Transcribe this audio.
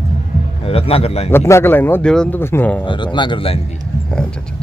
Ratnakar line. Ratnakar line, Dehradun तो Ratnakar line की। अच्छा।